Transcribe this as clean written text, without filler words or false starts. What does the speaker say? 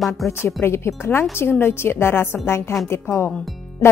បានប្រជាប្រិយភាពខ្លាំងជាងនៅជាតារាសម្ដែងថែមទៀតផង។